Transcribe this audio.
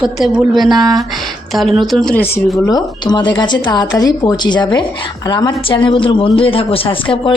করতে ভুলবে না, তাহলে নতুন নতুন রেসিপিগুলো তোমাদের কাছে তাড়াতাড়ি পৌঁছে যাবে। আর আমার চ্যানেল বন্ধু হয়ে থাকো, সাবস্ক্রাইব করো।